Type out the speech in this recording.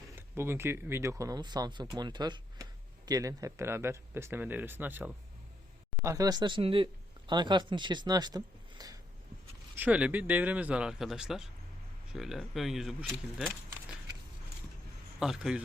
Bugünkü video konumuz Samsung monitör. Gelin hep beraber besleme devresini açalım. Arkadaşlar, şimdi anakartın içerisini açtım. Şöyle bir devremiz var arkadaşlar. Şöyle ön yüzü bu şekilde. Arka yüzü.